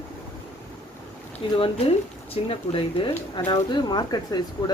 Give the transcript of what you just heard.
இது வந்து சின்ன கூடை, இது அதாவது மார்க்கெட் சைஸ் கூடை.